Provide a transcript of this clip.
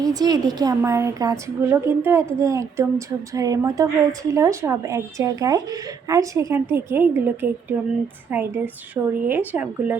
এই যে এদিকে আমার গাছগুলো কিন্তু এতদিন একদম ঝোপঝাড়ের মতো হয়েছিল সব এক জায়গায়, আর সেখান থেকে এগুলোকে একটু সাইডে সরিয়ে সবগুলো।